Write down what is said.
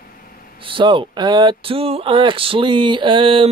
So, to actually